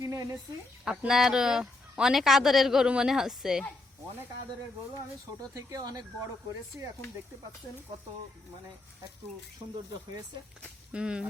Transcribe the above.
কিনে এনেছি। আপনার অনেক আদরের গরু মনে হচ্ছে। অনেক আদরের গরু, আমি ছোট থেকে অনেক বড় করেছি। এখন দেখতে পাচ্ছেন কত মানে একটু সৌন্দর্য হয়েছে। হুম।